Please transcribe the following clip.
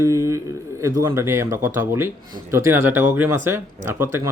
এই দোকানটা নিয়ে আমরা কথা বলি। তো 3000 টাকা অগ্রিম আছে, আর প্রত্যেক মাসে।